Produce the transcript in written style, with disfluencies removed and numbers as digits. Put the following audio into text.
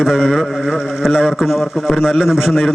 എല്ലാവർക്കും ഒരു നല്ല നിമിഷം നേരുന്നു.